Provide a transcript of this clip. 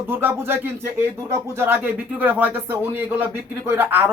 দুর্গাপূজা কিনছে, এই দুর্গাপূজার আগে বিক্রি করে ফেলাইতেছে। উনি এগুলো বিক্রি করে আরো।